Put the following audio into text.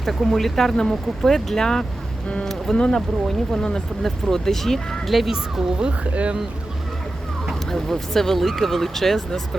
В такому елітарному купе воно на броні, воно не в продажі для військових. Все велике, величезне, з.